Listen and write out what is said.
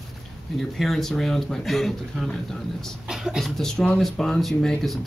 And your parents around might be able to comment on this, is that the strongest bonds you make as a